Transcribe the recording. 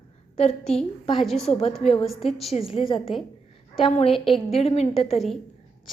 तर ती भाजीसोबत व्यवस्थित शिजली जाते. त्यामुळे 1-1.5 मिनटं तरी.